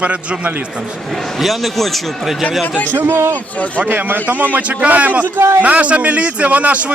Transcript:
Перед журналістом. Я не хочу пред'являти. Чому? Окей, тому ми чекаємо. Наша міліція, вона швидка.